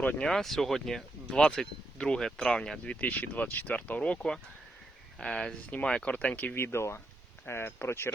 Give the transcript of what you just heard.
Доброго дня! Сьогодні 22 травня 2024 року. Знімаю коротеньке відео про